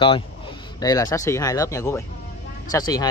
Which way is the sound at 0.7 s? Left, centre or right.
Centre.